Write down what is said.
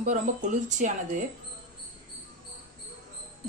ரொம்ப ரொம்ப குளிர்ச்சியானது.